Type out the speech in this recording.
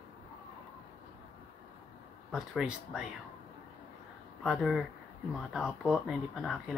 but raised by you. Father, yung mga tao po na hindi pa nakakilala